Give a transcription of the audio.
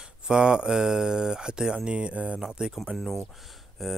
فحتى يعني نعطيكم أنه.